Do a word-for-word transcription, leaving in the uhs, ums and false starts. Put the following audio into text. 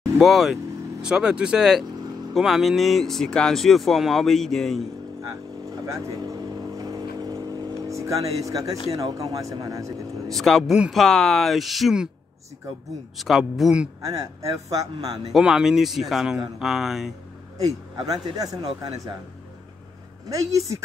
Boy, sɛ wobɛto sɛ wo maame ne sika nsuo fam a, wobɛyi deɛn? Ah, aberante. Sika no ɛyɛ sika kɛseɛ na wɔka ho asɛm anaasɛ ketewa bi? Sika bum paa, ɛhyim. Sika boom. Sika bum. Ana ɛfa maame. Wo maame ne sika no. Ae. Ei, aberante, de asɛm na wɔka ne saa no. Mɛyi sika.